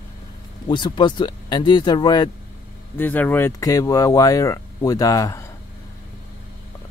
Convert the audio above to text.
We're supposed to, and this is the red cable wire with a